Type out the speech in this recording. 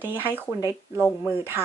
ที่ให้คุณได้ลงมือท